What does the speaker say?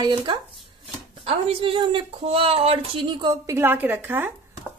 नारियल का। अब हम इसमें जो हमने खोआ और चीनी को पिघला के रखा है।